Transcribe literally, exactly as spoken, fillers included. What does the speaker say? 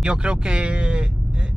Yo creo que